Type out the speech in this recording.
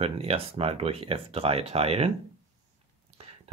Können erstmal durch f3 teilen.